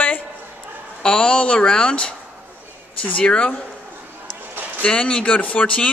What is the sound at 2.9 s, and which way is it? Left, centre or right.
Speech, left.